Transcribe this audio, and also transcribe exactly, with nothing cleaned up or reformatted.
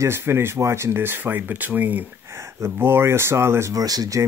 Just finished watching this fight between Liborio Solis versus Jamie.